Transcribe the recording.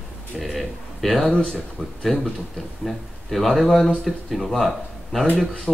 ベラルーシだとこれ全部取ってるんですね。で、我々の施設っていうのはなるべくそ